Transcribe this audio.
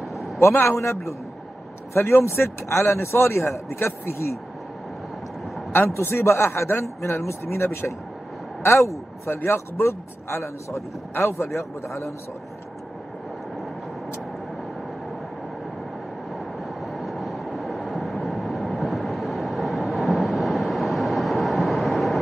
ومعه نبل فليمسك على نصالها بكفه أن تصيب أحدا من المسلمين بشيء، أو فليقبض على نصالها، أو فليقبض على نصالها.